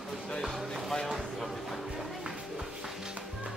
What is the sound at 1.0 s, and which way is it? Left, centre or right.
Music, centre.